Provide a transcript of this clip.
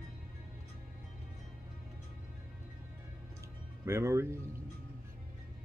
Memories.